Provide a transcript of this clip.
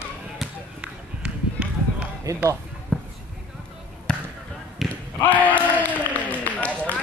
Hinter.